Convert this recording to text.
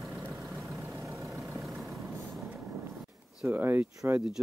So I tried